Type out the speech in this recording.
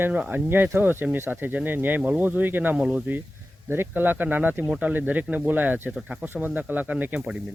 અન્યાય થયો છે એમની સાથે, જેને ન્યાય મળવો જોઈએ કે ના મળવો જોઈએ? દરેક કલાકાર નાનાથી મોટા લઈ દરેકને બોલાયા છે, તો ઠાકોર સમાજના કલાકારને કેમ પડી મિલે?